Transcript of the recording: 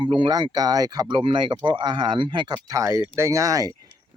ำรุงร่างกายขับลมในกระเพาะอาหารให้ขับถ่ายได้ง่าย